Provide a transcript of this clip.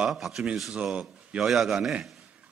박주민 수석 여야 간에.